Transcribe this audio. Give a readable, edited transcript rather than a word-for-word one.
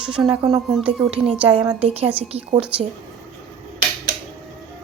সোনা এখনও ঘুম থেকে উঠেনি, যাই আমার দেখে আসি কি করছে।